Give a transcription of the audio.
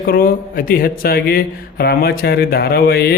ಅತಿ ಹೆಚ್ಚಾಗಿ ರಾಮಾಚಾರಿ ಧಾರಾವಾಹಿ.